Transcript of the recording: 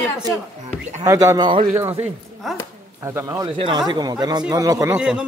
Hasta mejor le hicieron así. ¿Ah? Hasta mejor le hicieron así como que no lo conozco.